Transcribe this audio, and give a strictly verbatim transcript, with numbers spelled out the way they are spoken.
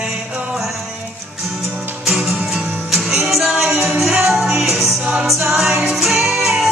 Away. And I am healthy sometimes.